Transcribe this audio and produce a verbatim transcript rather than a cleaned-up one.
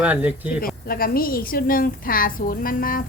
บ้านเลขที่ แล้วก็มีอีกชุดหนึ่งถ้าศูนย์มันมา